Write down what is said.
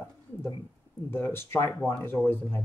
The striped one is always the negative.